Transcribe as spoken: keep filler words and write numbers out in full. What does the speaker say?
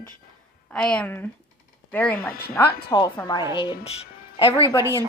I am very much not tall for my age. Everybody in